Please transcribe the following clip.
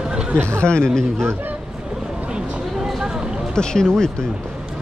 Ixxanen nihim. Ta ccinwit.